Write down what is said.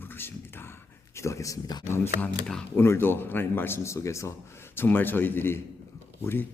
물으십니다. 기도하겠습니다. 감사합니다. 오늘도 하나님 말씀 속에서 정말 저희들이 우리